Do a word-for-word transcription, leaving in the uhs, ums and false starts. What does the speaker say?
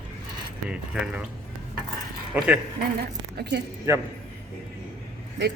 นี่นั่นเนาะโอเค นั่นละโอเค เยี่ยม